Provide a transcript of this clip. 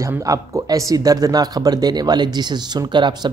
हम आपको ऐसी दर्दनाक खबर देने वाले जिसे सुनकर आप सब।